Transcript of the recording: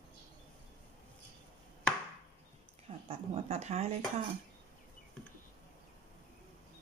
ค่ะตัดหัวตัดท้ายเลยค่ะ